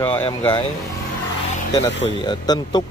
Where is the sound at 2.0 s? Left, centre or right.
Centre.